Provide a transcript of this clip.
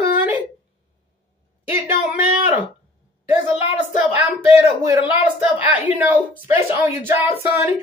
Honey. It don't matter. There's a lot of stuff I'm fed up with. A lot of stuff, you know, especially on your jobs, honey.